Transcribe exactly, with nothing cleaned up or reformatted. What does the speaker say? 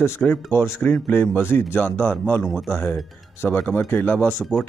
Script और screen play मजीद जानदार मालूम होता है। सबा कमर के अलावा सपोर्ट।